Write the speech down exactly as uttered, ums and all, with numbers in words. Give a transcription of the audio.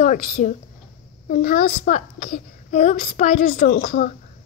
Dark soon. And how spi- I hope spiders don't claw.